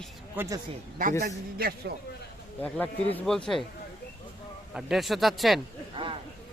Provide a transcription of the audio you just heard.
কইতেছে, দাম চাইছি 150। 1,30,000 বলছে আর 150 চাচ্ছেন। হ্যাঁ।